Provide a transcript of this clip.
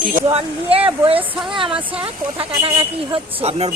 জল দিয়ে বইয়ের সঙ্গে আমার সঙ্গে কথা কাটাকাটি হচ্ছে। আপনার।